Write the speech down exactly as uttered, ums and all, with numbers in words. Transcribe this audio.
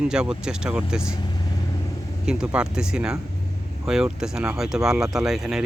যাবৎ চেষ্টা করতেছি, কিন্তু পারতেছি না, হয়ে উঠতেছে না। হয়তো বা আল্লাহ তাআলা এখানে।